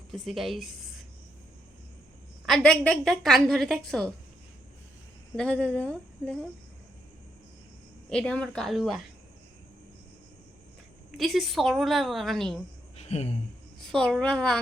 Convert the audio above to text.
করতেছি গাইস। আর দেখ দেখ দেখ, কান ধরে দেখছো? দেখো দেখো দেখো দেখো, এটা আমার কালুয়া। This is Sarala Rani. Sarala.